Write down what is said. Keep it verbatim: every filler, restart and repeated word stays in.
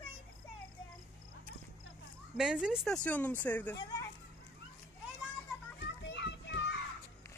Benzin istasyonunu mu sevdin? Evet. Ela da bana.